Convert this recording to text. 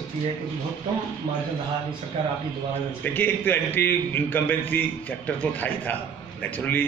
सकती है, क्योंकि बहुत कम मार्जिन रहा, सरकार आपकी दोबारा। देखिए, एक तो anti incumbency factor तो था ही था नेचुरली।